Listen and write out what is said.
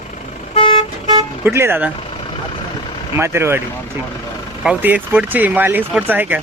कुठले दादा? मातेरवाडी. ठीक. पावती एक्सपोर्टची, माल एक्सपोर्टचा आहे का?